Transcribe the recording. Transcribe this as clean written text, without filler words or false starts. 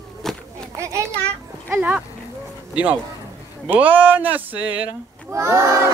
È là. È là. Di nuovo. Buonasera.